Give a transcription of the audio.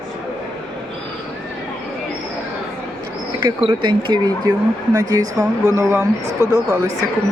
Таке коротеньке відео. Надіюсь, воно вам сподобалося. Кому